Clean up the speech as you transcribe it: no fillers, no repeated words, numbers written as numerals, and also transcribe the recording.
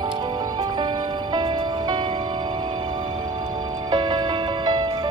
(no speech)